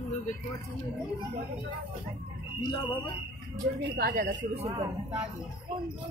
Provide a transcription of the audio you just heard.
দেখতে পাচ্ছেন কি লাভ হবে? जरूरी कहा जाएगा शुरू शुरू करना।